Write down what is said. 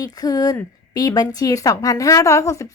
คืน ปีบัญชี 2562